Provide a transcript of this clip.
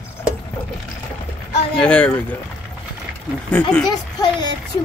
Oh, there we go. I just put it too.